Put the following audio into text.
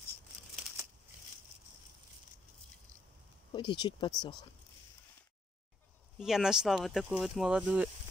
Хоть и чуть подсох. Я нашла вот такую вот молодую.